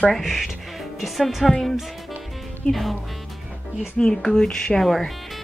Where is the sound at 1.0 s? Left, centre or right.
Centre.